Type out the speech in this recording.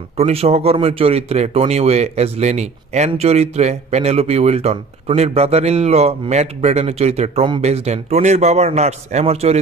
টনির সহকর্মীর চরিত্রে Tony way as Lenny, an চরিত্রে পেনেলোপি Wilton, টনির brother in law mat ব্রেডেনের চরিত্রে টম বেসডেন, টনির বাবার নার্স এমার চরিত্রে।